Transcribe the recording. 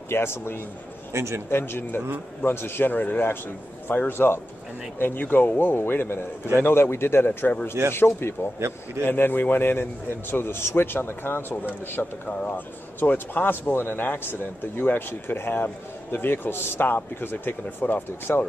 Gasoline engine that runs this generator, it actually fires up. And you go, whoa, wait a minute. Because I know that we did that at Trevor's to show people. Yep, we did. And then we went in and so the switch on the console then to shut the car off. So it's possible in an accident that you actually could have the vehicle stop because they've taken their foot off the accelerator.